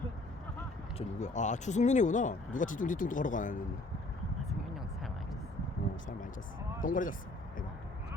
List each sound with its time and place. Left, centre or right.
0.9 s speech: left
6.8 s speech: left